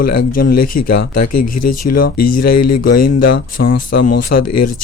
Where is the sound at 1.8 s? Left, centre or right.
Left.